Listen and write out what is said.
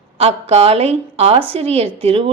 அக்காலை ஆசிரியர்.